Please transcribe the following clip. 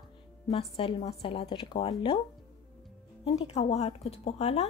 ማሰል ማሰል አድርገዋለሁ። እንዲህ ካዋሃድኩት በኋላ።